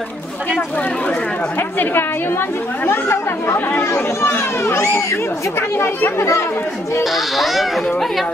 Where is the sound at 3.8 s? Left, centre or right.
Left.